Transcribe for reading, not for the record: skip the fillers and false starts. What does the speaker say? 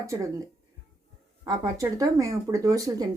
పచ్చడి ఉంది. ఆ పచ్చడితో మేము ఇప్పుడు దోశలు తింటాం.